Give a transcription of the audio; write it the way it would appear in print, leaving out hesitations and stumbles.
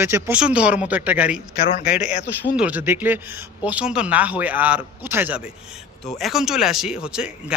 হয়েছে পছন্দ হওয়ার মতো একটা গাড়ি, কারণ গাড়িটা এত সুন্দর যে দেখলে পছন্দ না হয়ে আর কোথায় যাবে। তো এখন চলে আসি হচ্ছে।